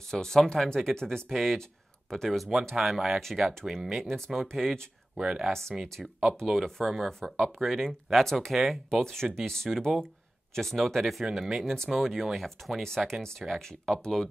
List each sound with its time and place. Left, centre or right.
0.1 s speech: centre
5.1 s speech: centre
5.5 s speech: centre
7.6 s speech: centre
9.0 s speech: centre
11.6 s speech: centre